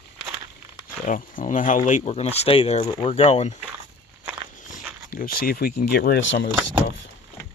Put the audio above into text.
So I don't know how late we're going to stay there, but we're going. Go see if we can get rid of some of this stuff.